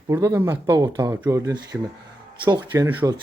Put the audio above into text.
Burada da mətbəx otağı gördüyünüz kimi çox geniş ölçüdə.